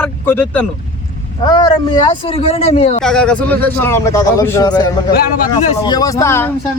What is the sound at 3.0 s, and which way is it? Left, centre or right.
A man's voice, centre.